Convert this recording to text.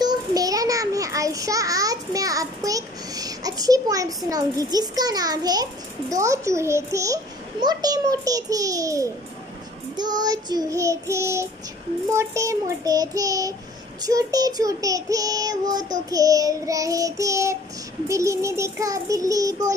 तो मेरा नाम है आयशा। आज मैं आपको एक अच्छी पोएम सुनाऊंगी जिसका नाम है दो चूहे थे मोटे मोटे थे। दो चूहे थे मोटे मोटे थे, छोटे छोटे थे, वो तो खेल रहे थे। बिल्ली ने देखा, बिल्ली बोली।